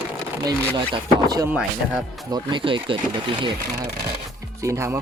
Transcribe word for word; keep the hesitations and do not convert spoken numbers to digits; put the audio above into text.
ไม่มีรอยตัดต่อเชื่อมใหม่นะครับ รถไม่เคยเกิดอุบัติเหตุนะครับ ซีลทางมะ